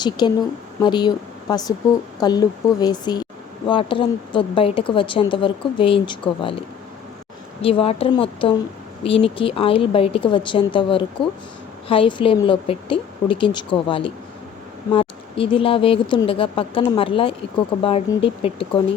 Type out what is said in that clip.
Chicken మరియు పసుపు, కల్లుప్పు వేసి వాటర్ బయటకు వచ్చేంత వరకు వేయించుకోవాలి. ఈ వాటర్ మొత్తం ఇనికి ఆయిల్ బయటికి వచ్చేంత వరకు హై ఫ్లేమ్లో పెట్టి ఉడికించుకోవాలి. ఇది ఇలా వేగుతుండగా పక్కన మరలా ఇంకొక బాండి పెట్టుకొని.